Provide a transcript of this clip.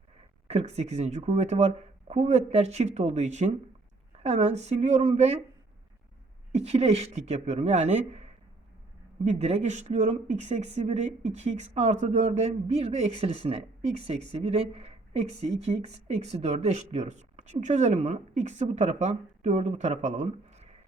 48. kuvveti var. Kuvvetler çift olduğu için hemen siliyorum ve ikili eşitlik yapıyorum. Yani bir direkt eşitliyorum. X eksi 1'i 2x artı 4'e, bir de eksilisine. X eksi 1'i eksi 2x eksi 4'e eşitliyoruz. Şimdi çözelim bunu. X'i bu tarafa, 4'ü bu tarafa alalım.